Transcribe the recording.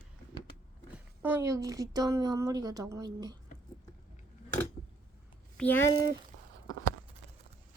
여기 귀뚜라미 한 마리가 남아있네. 미안.